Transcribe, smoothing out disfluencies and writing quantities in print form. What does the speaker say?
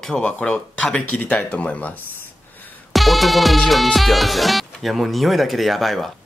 今日はこれを食べきりたいと思います。男の意地を見せてやるぜ。いや、もう匂いだけでやばいわ。